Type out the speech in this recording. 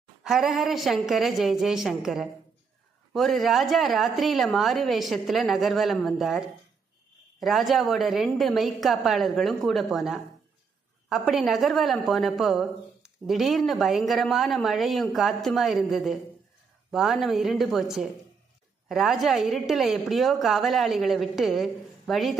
ஹரஹர சங்கர ஜெய ஜெய சங்கர. ஒரு ராஜா ராத்திரியில மாறு வேஷத்துல நகர்வலம் வந்தார். ராஜாவோட 2 மெய்க்காப்பாளர்களும் கூட போனா. அப்படி நகர்வலம் போனப்போ திடீர்னு பயங்கரமான மழையும் காத்துமா இருந்தது. வானம் இருண்டு போச்சு. ராஜா இருட்டுல எப்படியோ காவலாளிகளை விட்டு வழி